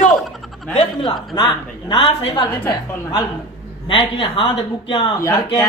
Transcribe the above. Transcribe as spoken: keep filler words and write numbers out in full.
बिस्मिल्लाह ना ना सही बात है। मैं किवें हां ते बुकियां यार।